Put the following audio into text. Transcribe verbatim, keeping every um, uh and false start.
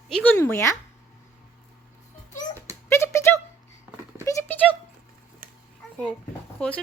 이건 뭐야? 삐죽삐죽! 삐죽삐죽! 고, 고수.